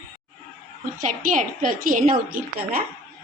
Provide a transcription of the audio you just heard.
ஒரு சட்டி அடுப்பில் வச்சு எண்ணெய் ஊற்றிருக்கேங்க.